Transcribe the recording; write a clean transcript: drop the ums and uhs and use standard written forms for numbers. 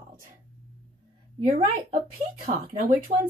You're right, a peacock. Now, which one